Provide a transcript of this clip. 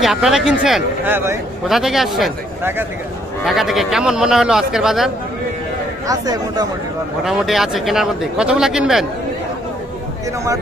কি আপনারা কিনছেন? হ্যাঁ ভাই। কোথা থেকে আসছেন? ঢাকা থেকে। ঢাকা থেকে। কেমন মনে হলো আজকের বাজার? আছে মোটামুটি ভালো। মোটামুটি আছে কেনার মধ্যে। কতগুলা কিনবেন? কিনো।